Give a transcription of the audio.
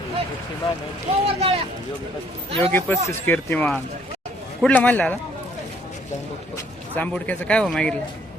योगी 35 कीर्तिमान. कुठला माल आला? जांभुडक्याचं काय हो मागितलं?